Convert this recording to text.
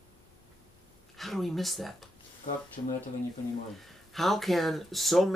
How do we miss that? Как же мы этого не понимаем? How can so